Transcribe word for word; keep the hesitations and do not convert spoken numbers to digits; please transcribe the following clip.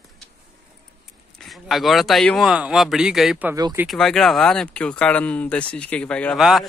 Agora tá aí uma, uma briga aí pra ver o que que vai gravar, né? Porque o cara não decide o que que vai gravar.